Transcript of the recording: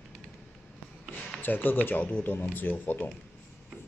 在各个角度都能自由活动。